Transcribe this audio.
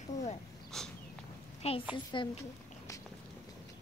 不，他也是生病。